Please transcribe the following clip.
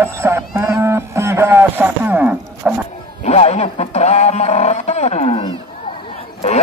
10-3-1. Ya, ini Putra Marathon.